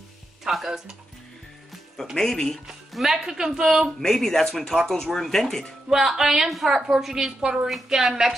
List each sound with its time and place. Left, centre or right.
0.4 s speech: centre
2.1 s speech: centre
2.9 s a woman's voice: centre
4.0 s speech: centre
5.9 s a woman's voice: centre